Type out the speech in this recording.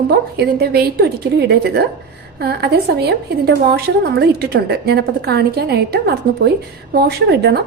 ഇതിന്റെ വെയിറ്റ് ഒരിക്കലും ഇടരുത്. അതേസമയം ഇതിന്റെ വാഷർ നമ്മൾ ഇട്ടിട്ടുണ്ട്. ഞാനപ്പോൾ അത് കാണിക്കാനായിട്ട് മറന്നുപോയി. വാഷർ ഇടണം.